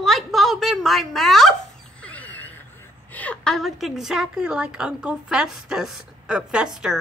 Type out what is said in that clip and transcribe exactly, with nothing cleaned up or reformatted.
Light bulb in my mouth. I looked exactly like Uncle Festus, or Fester.